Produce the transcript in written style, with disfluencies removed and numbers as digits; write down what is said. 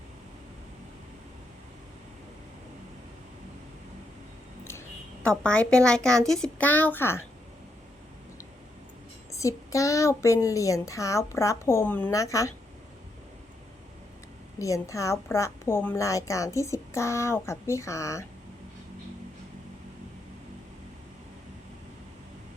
ต่อไปเป็นรายการที่ 19 ค่ะ 19 เป็นเหรียญเท้าพระพรหมนะคะ เหรียญเท้าพระพรหมรายการที่ 19 ค่ะพี่ขา